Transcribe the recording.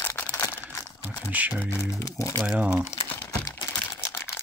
I can show you what they are.